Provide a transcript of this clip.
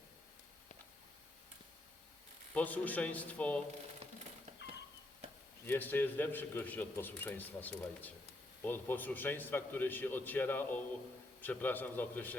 Posłuszeństwo jeszcze jest lepszy gość od posłuszeństwa, słuchajcie. Bo od posłuszeństwa, które się ociera o, przepraszam za określenie,